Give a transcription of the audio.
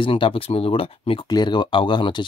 Reasoning topics మీద కూడా మీకు క్లియర్గా అవగాహన వచ్చే.